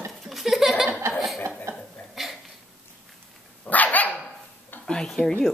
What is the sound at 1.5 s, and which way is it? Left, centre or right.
Chuckle, right.